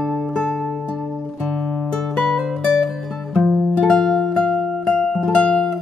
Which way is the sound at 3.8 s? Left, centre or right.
Centre.